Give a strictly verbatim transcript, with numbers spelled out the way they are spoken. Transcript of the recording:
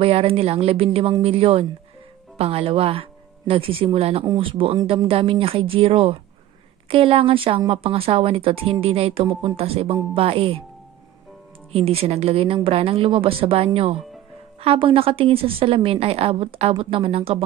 Bayaran nila ang labinlimang milyon. Pangalawa, nagsisimula ng umusbo ang damdamin niya kay Jiro. Kailangan siya ang mapangasawa nito at hindi na ito mapunta sa ibang babae. Hindi siya naglagay ng bra nang lumabas sa banyo. Habang nakatingin sa salamin ay abot-abot naman ang kabang.